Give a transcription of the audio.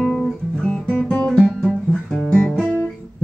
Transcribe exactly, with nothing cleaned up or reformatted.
(no speech)